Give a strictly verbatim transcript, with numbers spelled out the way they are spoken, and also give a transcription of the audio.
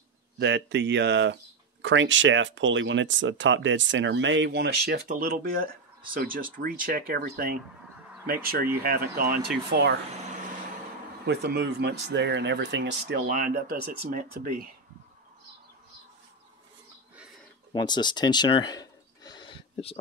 that the uh, crankshaft pulley, when it's a top dead center, may want to shift a little bit. So just recheck everything. Make sure you haven't gone too far with the movements there and everything is still lined up as it's meant to be. Once this tensioner is